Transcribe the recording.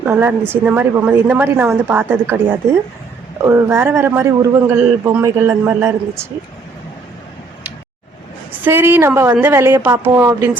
நல்லா இருந்துச்சு. இந்த மாதிரி பொம்மை இந்த மாதிரி நான் வந்து பார்த்தது கிடையாது. வேறு வேறு மாதிரி உருவங்கள், பொம்மைகள் அந்த மாதிரிலாம் இருந்துச்சு. சரி, நம்ம வந்து வேலையை பார்ப்போம் அப்படின்னு.